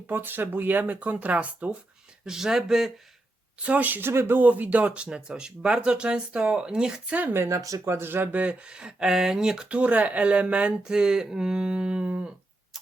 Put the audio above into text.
Potrzebujemy kontrastów, żeby było widoczne coś. Bardzo często nie chcemy na przykład, żeby niektóre elementy.